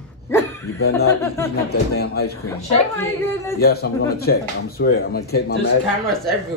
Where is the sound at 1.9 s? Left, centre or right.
Left.